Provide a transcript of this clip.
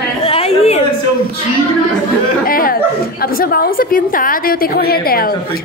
Aí. Parece um tigre. É, a pessoa é uma onça pintada e eu tenho que correr dela.